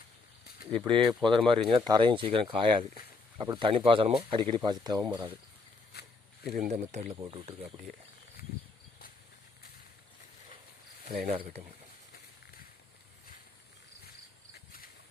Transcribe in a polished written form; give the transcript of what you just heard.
இது இப்படியே புதர் மாதிரி இருந்துச்சுன்னா தரையும் சீக்கிரம் காயாது. அப்படி தண்ணி பாசனமும் அடிக்கடி பாய்ச்ச தேவையும் வராது. இது இந்த மெத்தடில் போட்டு விட்ருக்கு. அப்படியே லைனாக இருக்கட்டும்.